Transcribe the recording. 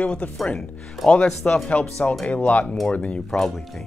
With a friend. All that stuff helps out a lot more than you probably think.